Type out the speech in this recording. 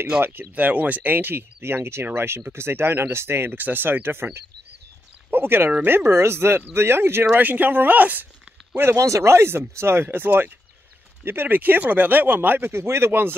Like they're almost anti the younger generation because they don't understand, because they're so different. What we're going to remember is that the younger generation come from us. We're the ones that raised them. So it's like, you better be careful about that one, mate, because we're the ones.